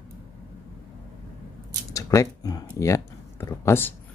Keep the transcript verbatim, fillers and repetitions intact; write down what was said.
Ceklek, nah, iya, terlepas.